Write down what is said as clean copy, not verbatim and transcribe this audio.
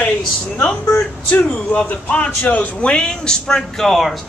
Race number 2 of the Poncho's Wing Sprint Cars.